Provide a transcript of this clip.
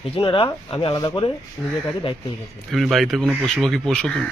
এই জন্য এরা আমি আলাদা করে নিজের কাছে দায়িত্ব রেখেছি। এমনি বাড়িতে কোনো পশু পাখি পোষো তুমি?